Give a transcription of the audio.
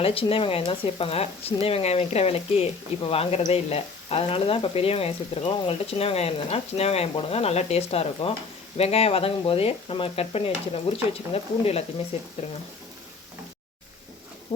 சின்ன வெங்காயம் தான் சேர்ப்பாங்க. சின்ன வெங்காயம் வைக்கிற விலைக்கு இப்போ வாங்குறதே இல்லை. அதனால தான் இப்போ பெரிய வெங்காயம் சேர்த்துருக்கோம். உங்கள்கிட்ட சின்ன வெங்காயம் இருந்ததுன்னா சின்ன வெங்காயம் போடுங்க, நல்லா டேஸ்ட்டாக இருக்கும். வெங்காயம் வதங்கும் போதே நம்ம கட் பண்ணி வச்சிருந்தோம், உரித்து வச்சுருந்த பூண்டு எல்லாத்தையுமே சேர்த்துருங்க.